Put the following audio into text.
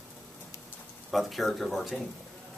About the character of our team.